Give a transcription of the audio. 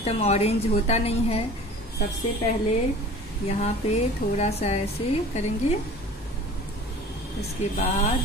एकदम ऑरेंज होता नहीं है। सबसे पहले यहाँ पे थोड़ा सा ऐसे करेंगे, उसके बाद।